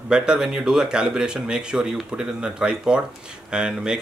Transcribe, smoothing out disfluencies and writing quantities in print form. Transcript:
Better when you do a calibration, make sure you put it in a tripod and make